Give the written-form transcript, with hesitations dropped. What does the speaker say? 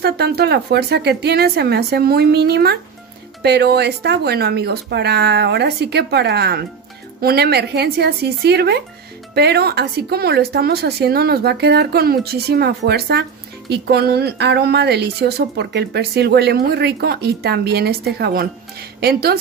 Tanto la fuerza que tiene, se me hace muy mínima, pero está bueno, amigos, para ahora sí que para una emergencia sí sirve, pero así como lo estamos haciendo nos va a quedar con muchísima fuerza y con un aroma delicioso porque el persil huele muy rico y también este jabón. Entonces